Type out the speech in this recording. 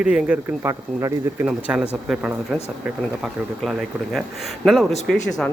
வீடு எங்கே இருக்குன்னு பார்க்கறதுக்கு முன்னாடி இதுக்கு நம்ம சேனலை சப்ஸ்கிரைப் பண்ணாத ஃப்ரெண்ட்ஸ் சப்ஸ்கிரைப் பண்ணுங்கள். பார்க்குற வீடியோக்கெல்லாம் லைக் கொடுங்க. நல்ல ஒரு ஸ்பேஷியஸான.